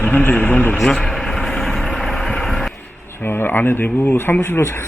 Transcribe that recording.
현재 이 정도고요. 자, 안에 내부 사무실로.